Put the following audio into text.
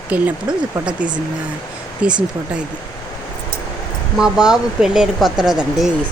వెళ్ళినప్పుడు ఫోటో తీసిన ఫోటో ఇది. మా బాబు పెళ్ళైన కొత్త రోజండి.